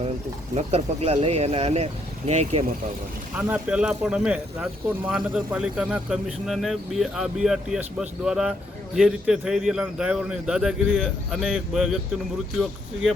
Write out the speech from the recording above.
પરંતુ નક્કર પગલાં લઈ અને આને ન્યાય કેમ અપાવવાનો? આના પહેલાં પણ અમે રાજકોટ મહાનગરપાલિકાના કમિશનરને આ બીઆરટીએસ બસ દ્વારા જે રીતે થઈ રહેલા ડ્રાઈવરની દાદાગીરી અને એક વ્યક્તિનું મૃત્યુ.